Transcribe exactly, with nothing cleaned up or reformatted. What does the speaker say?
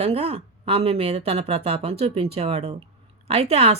ఆమె మీద తన ప్రతాపం చూపించేవాడు. అయితే ఆ.